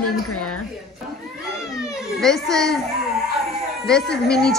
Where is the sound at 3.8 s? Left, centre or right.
Centre.